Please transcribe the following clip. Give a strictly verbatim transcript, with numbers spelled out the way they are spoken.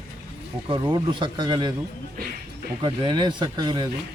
ఒక రోడ్డు చక్కగా లేదు, ఒక డ్రైనేజ్ చక్కగా లేదు.